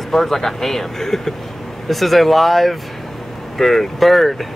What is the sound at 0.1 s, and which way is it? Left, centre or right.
Speech, centre.